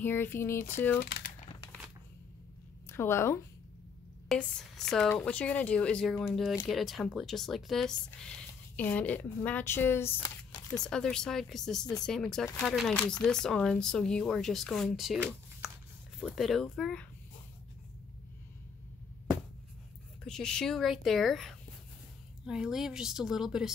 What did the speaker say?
Here if you need to. Hello? So what you're going to do is you're going to get a template just like this, and it matches this other side because this is the same exact pattern I used this on, so you are just going to flip it over, put your shoe right there. I leave just a little bit of